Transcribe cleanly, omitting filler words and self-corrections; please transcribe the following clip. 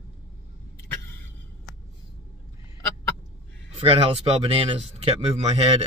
Forgot how to spell bananas. Kept moving my head.